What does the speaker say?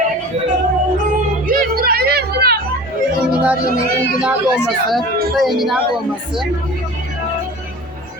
100 lira, 100 lira. Enginar yemeği, enginar dolması. Bu da enginar dolması.